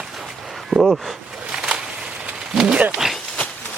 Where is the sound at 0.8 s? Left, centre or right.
Centre.